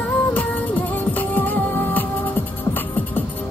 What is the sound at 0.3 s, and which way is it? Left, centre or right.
Music, left.